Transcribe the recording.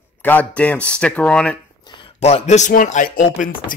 Goddamn sticker on it. But this one I opened to